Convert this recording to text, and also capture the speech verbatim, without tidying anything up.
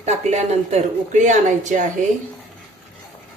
टाकल्यानंतर उकळी आणायची आहे.